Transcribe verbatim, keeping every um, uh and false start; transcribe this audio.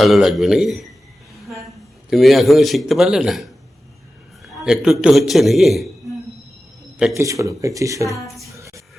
ভালো লাগবে নাকি? তুমি এখনো শিখতে পারলে না? একটু একটু হচ্ছে নাকি? প্র্যাকটিস করো, প্র্যাকটিস করো।